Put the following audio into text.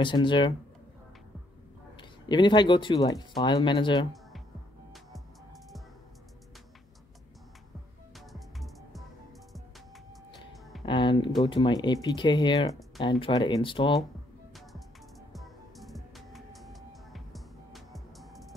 Messenger. Even if I go to like file manager, and go to my APK here and try to install.